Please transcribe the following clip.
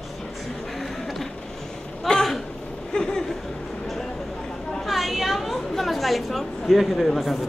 Μαρία μου. Πού θα μας βγάλει αυτό; Τι έχετε να κάνετε;